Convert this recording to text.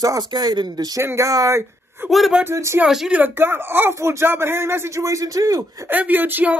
Sasuke and the Shin guy. What about the Uchiha? You did a god-awful job at handling that situation too. Every Uchiha